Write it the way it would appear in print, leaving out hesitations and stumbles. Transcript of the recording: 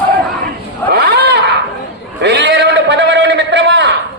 వెళ్ళే రౌండ్ 10వ రౌండ్ మిత్రమా.